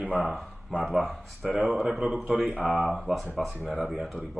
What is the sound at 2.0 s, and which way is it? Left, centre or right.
Speech, right.